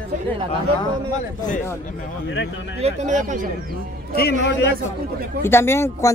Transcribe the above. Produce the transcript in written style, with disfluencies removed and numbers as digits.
Directo a media cancha. Sí, mejor directo. Y también cuando